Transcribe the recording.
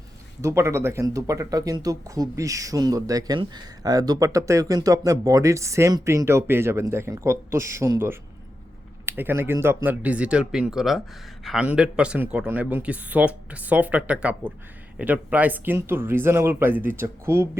দুপাট্টাটা দেখেন, দুপাট্টাটাও কিন্তু খুবই সুন্দর। দেখেন, দুপাট্টাতেও কিন্তু আপনার বডির সেম প্রিন্টটাও পেয়ে যাবেন। দেখেন কত সুন্দর, এখানে কিন্তু আপনার ডিজিটাল প্রিন্ট করা, 100% কটন এবং কি সফট সফট একটা কাপড়। এটার প্রাইস কিন্তু রিজনেবল প্রাইসে দিচ্ছে, খুবই।